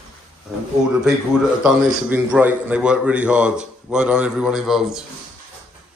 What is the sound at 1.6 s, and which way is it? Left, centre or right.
A man's voice, centre.